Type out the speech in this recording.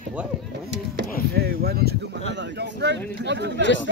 What? When is what? Hey, why don't you do my highlights? Just.